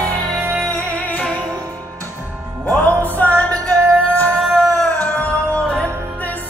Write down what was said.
You won't find a girl in this.